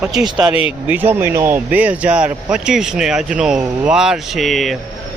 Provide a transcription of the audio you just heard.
25 તારીખ, બીજો મહિનો 2025ને આજનો વાર છે.